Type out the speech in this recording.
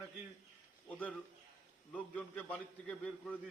নাকি ওদের লোকজনকে বাড়ির থেকে বের করে।